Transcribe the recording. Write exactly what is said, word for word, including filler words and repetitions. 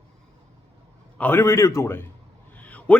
അവന് വീഡിയോ ഇട്ടുകൂടെ? ഒരു